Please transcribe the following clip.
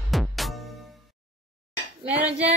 Meron dyan.